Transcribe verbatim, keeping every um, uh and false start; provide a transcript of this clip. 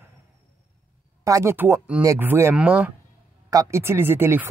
Pa gen twòp nèg vrèman k ap itilize telefòn.